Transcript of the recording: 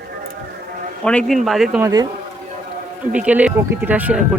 অনেকদিন বাদে তোমাদের বিকেলে প্রকৃতিটা শেয়ার করছি।